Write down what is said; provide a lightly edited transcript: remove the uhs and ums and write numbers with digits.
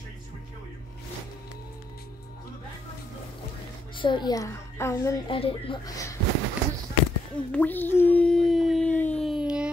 So yeah, I'm gonna edit.